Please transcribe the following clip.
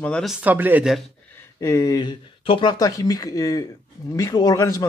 Stabile eder. Topraktaki mikroorganizmaları